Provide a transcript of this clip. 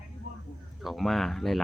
เข้ามาหลายๆ